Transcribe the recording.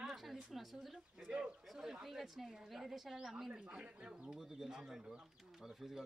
Injection తీసుకున్నా, సూదులు ఫ్రీగా వచ్చినాయి కదా, వేరే దేశాలలో అమ్మింది. ఇంకా పువ్వు గుర్తు గెలిచిందనుకో వాళ్ళ ఫీజు.